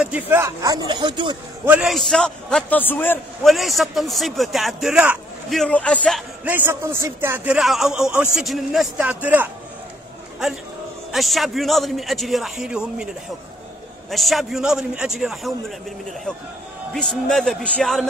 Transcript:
الدفاع عن الحدود وليس التزوير وليس التنصيب تاع الدراع للرؤساء، ليس التنصيب تاع الدراع أو سجن الناس تاع الدراع. الشعب يناضل من أجل رحيلهم من الحكم، الشعب يناضل من أجل رحيلهم من الحكم. باسم ماذا؟ بشعار.